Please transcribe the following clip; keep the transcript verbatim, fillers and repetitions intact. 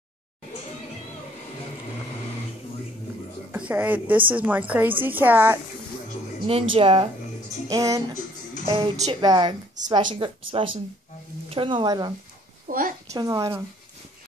Okay, this is my crazy cat, Ninja, in a chip bag. Sebastian, go, Sebastian, turn the light on. What? Turn the light on.